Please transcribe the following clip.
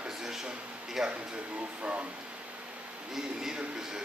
Position. He happened to move from neither position.